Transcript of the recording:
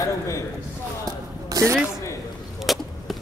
Scissors?